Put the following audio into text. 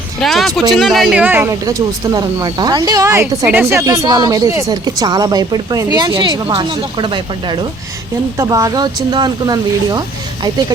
చచ్చిపోయిందా ఏంటా అన్నట్టుగా చూస్తున్నారనమాట. అయితే సడన్ గా తీసి వాళ్ళ మీద వేసేసరికి చాలా భయపడిపోయింది శ్రేయాంశ్ బాబు. ఆశ్రిత్ కూడా భయపడ్డాడు. ఎంత బాగా వచ్చిందో అనుకున్నాను వీడియో. అయితే ఇక్కడ.